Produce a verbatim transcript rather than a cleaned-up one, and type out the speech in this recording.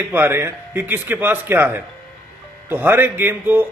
पा रहे हैं कि किसके पास क्या है। तो हर एक गेम को।